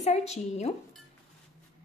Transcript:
Certinho.